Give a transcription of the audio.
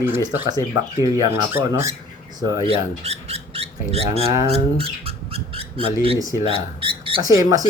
Malinis to kasi bacteria nga po, no? So, ayan. Kailangan malinis sila. Kasi mas